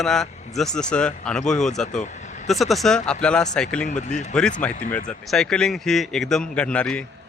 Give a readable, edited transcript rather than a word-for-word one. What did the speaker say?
जसजसं अनुभव होत जातो तसं तसं आपल्याला सायकलिंगमधली बरीच माहिती मिळत जाते. सायकलिंग ही एकदम घडणारी.